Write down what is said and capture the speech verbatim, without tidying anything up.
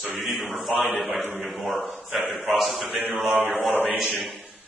So you've even refined it by doing a more effective process, but then you're allowing your automation.